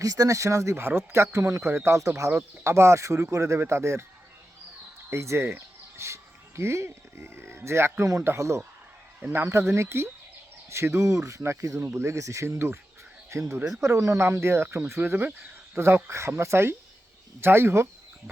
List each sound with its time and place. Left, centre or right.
0.0 s speech: right
0.8 s speech: right
2.6 s speech: right
5.1 s speech: right
12.5 s speech: right
13.3 s speech: right
16.0 s speech: right